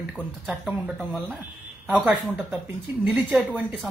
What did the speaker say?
కొంత చట్టం ఉండటం వలన అవకాశం ఉంటుంది తప్పించి నిలిచేటువంటి.